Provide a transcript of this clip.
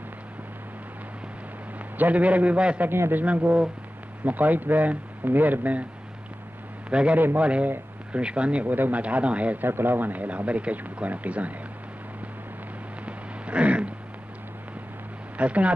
Cerd û bêrek wî vaye sekiniye dijmin got miqayît bin û mêr bin. Vegerê mal heye, rûnişkandinê ode û meqedan heye, ser kulavan heye, li haberê keç û bûkan û qîzan heye. Heskin.